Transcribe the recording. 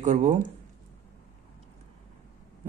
করব।